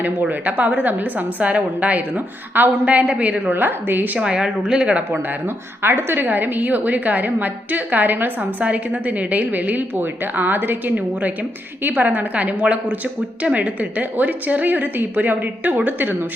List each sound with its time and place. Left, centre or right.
0.0 s a woman's voice: right
3.5 s a woman's voice: right
4.2 s speech: centre
5.8 s a woman's voice: right